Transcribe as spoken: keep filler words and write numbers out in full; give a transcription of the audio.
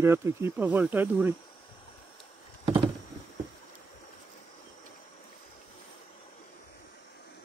Direto aqui pra voltar é duro, hein?